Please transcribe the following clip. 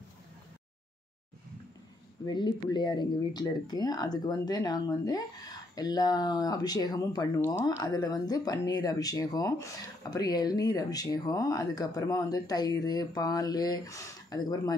வெள்ளி பிள்ளையார் எங்கள் வீட்டில் இருக்குது. அதுக்கு வந்து நாங்கள் வந்து எல்லா அபிஷேகமும் பண்ணுவோம். அதில் வந்து பன்னீர் அபிஷேகம், அப்புறம் இளநீர் அபிஷேகம், அதுக்கப்புறமா வந்து தயிர், பால், அதுக்கப்புறம்.